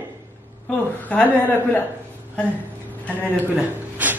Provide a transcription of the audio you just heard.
ഓ, കാല് മേലെ വെക്കൂല, കാല് മേലെ വെക്കൂല.